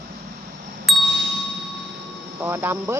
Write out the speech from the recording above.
ตอดำเบิด